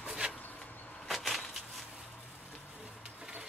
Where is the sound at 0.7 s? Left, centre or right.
Left.